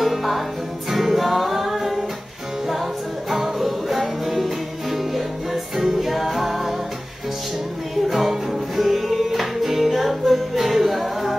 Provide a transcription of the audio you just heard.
อาจต้องทำลาย แล้วจะเอาอะไรมายืนยันมาสัญญา ฉันไม่รอพรุ่งนี้ไม่นับวันเวลา